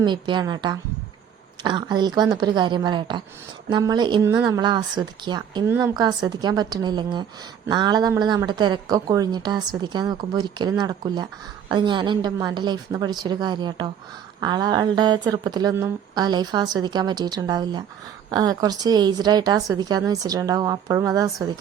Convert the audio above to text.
ഉമ്മിപ്പിയാണ് കേട്ടോ. അതിലേക്ക് വന്നപ്പോൾ ഒരു കാര്യം പറയട്ടെ. നമ്മൾ ഇന്ന് നമ്മൾ ആസ്വദിക്കുക. ഇന്ന് നമുക്ക് ആസ്വദിക്കാൻ പറ്റണില്ലെങ്കിൽ നാളെ നമ്മൾ നമ്മുടെ തിരക്കൊക്കെ ഒഴിഞ്ഞിട്ട് ആസ്വദിക്കാൻ നോക്കുമ്പോൾ ഒരിക്കലും നടക്കില്ല. അത് ഞാൻ എന്റെ ഉമ്മാന്റെ ലൈഫിൽ നിന്ന് പഠിച്ചൊരു കാര്യം കേട്ടോ. ആളുടെ ചെറുപ്പത്തിലൊന്നും ലൈഫ് ആസ്വദിക്കാൻ പറ്റിയിട്ടുണ്ടാവില്ല. കുറച്ച് ഏജ്ഡായിട്ട് ആസ്വദിക്കാമെന്ന് വെച്ചിട്ടുണ്ടാവും. അപ്പോഴും അത് ആസ്വദിക്കാൻ.